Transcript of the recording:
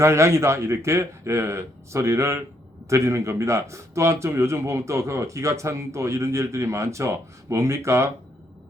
양이다 이렇게 소리를 드리는 겁니다. 또한 좀 요즘 보면 또 그 기가 찬 또 이런 일들이 많죠. 뭡니까?